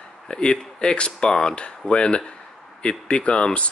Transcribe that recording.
It expands when it becomes